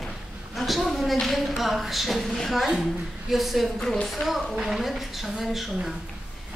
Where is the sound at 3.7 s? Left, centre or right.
Centre.